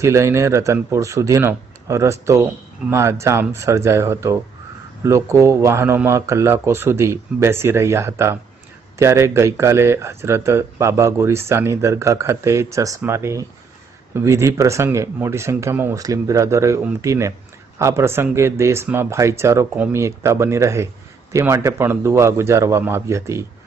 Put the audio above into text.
લઈને રતનપુર સુધીનો રસ્તોમાં જામ સર્જાયો હતો. લોકો વાહનોમાં કલાકો સુધી બેસી રહ્યા હતા. ત્યારે ગઈકાલે હજરત બાબા ગોરીશાની દરગાહ ખાતે ચશ્માની વિધિ પ્રસંગે મોટી સંખ્યામાં મુસ્લિમ બિરાદરોએ ઉમટીને આ પ્રસંગે દેશમાં ભાઈચારો, કોમી એકતા બની રહે તે માટે પણ દુઆ ગુજારવામાં આવી હતી.